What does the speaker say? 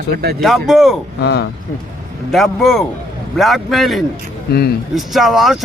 డబ్బు, డబ్బు, black mailing ఇస్తావా?